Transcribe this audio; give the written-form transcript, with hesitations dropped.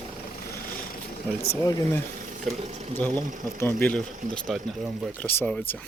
Volkswagen. Загалом автомобілів достатньо. BMW красавиця.